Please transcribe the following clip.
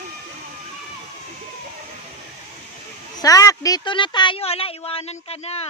Sak, dito na tayo. Ala, iwanan ka na.